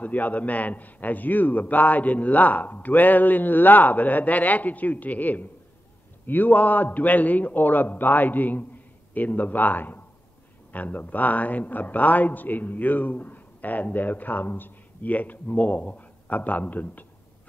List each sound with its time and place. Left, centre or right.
0.0 s a man's voice: left